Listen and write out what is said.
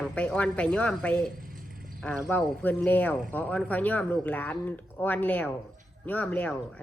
ไปอ่อนไปยอมไป เว้าเพิ่นแล้ว ขออ่อนขอยอมลูกหลานอ่อนแล้ว ยอมแล้ว